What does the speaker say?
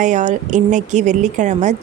Hi all, இன்னைக்கு வெள்ளிக்கிழமை.